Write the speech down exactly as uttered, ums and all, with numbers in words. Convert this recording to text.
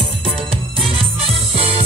(no speech)